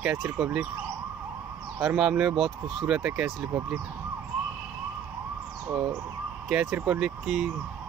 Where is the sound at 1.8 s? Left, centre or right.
Centre.